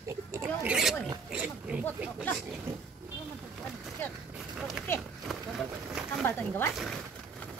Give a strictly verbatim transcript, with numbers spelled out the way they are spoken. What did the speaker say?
Yo, oy. Maglubot. Oh, lah. Ano man to? Ano? Ite. Tambal to ning gawas.